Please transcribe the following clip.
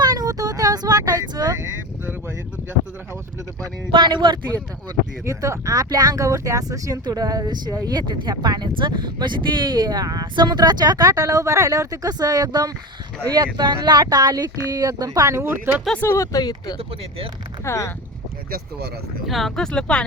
पाणी होतं त्यावेळेस वाटायचं. नाही, जर एकदम जास्त जर हवा सुटली तर पाणी पाणी वरती येतं. वरती येतं. इथं आपल्या अंगावरती असं शिंतुड येते ह्या पाण्याचं. म्हणजे ती समुद्राच्या काठाला उभा राहिल्यावरती कसं एकदम एकदम लाट आली की एकदम पाणी उडतं, तसं होतं इथं. इथं पण येते. हा. जास्त वारा असल्यावर. हा, कसलं पाणी.